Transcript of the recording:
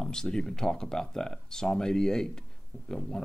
that even talk about that. Psalm 88, one